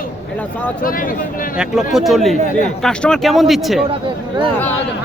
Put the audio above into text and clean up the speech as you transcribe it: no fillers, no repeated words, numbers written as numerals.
1,40,000। Customer কেমন দিচ্ছে?